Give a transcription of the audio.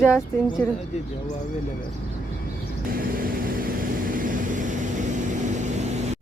ಜಾಸ್ತಿ ಇಂಚಿಡು. ಅವು ಅವೆಲ್ಲ.